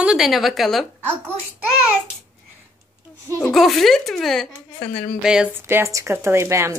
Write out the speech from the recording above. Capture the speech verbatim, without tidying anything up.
Onu dene bakalım. Agustes. Gofret mi? Sanırım beyaz beyaz çikolatalıyı beğenmedim.